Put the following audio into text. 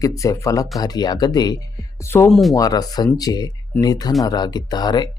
ಚಿಕಿತ್ಸೆ ಫಲಕಾರಿಯಾಗದೆ ಸೋಮವಾರ ಸಂಜೆ ನಿಧನರಾಗಿದ್ದಾರೆ.